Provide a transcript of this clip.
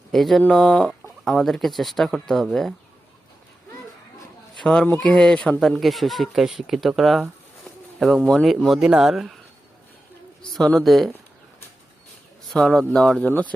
এই জন্য আমাদেরকে চেষ্টা করতে হবে শহরমুখী হয়ে সন্তানকে সুশিক্ষায় শিক্ষিত করা এবং মদিনার সনদে সনদ নেওয়ার জন্য।